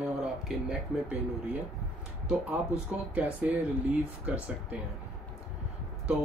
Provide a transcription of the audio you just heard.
और आपके नेक में पेन हो रही है, तो आप उसको कैसे रिलीव कर सकते हैं। तो।